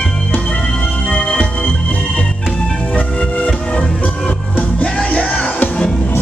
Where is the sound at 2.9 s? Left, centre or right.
Left.